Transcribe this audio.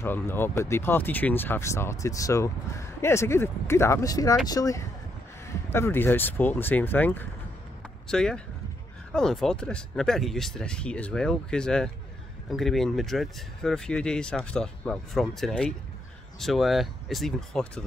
Or not, but the party tunes have started, so yeah, it's a good atmosphere actually. Everybody's out supporting the same thing. So yeah, I'm looking forward to this, and I better get used to this heat as well, because I'm going to be in Madrid for a few days after, well, from tonight. So it's even hotter.